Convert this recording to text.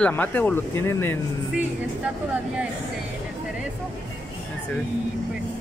¿La mate o lo tienen en...? Sí, está todavía en el Cereso. En Cereso. Y pues.